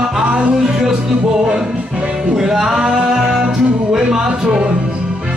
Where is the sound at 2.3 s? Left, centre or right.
Centre.